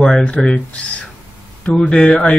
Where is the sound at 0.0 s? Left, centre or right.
Centre.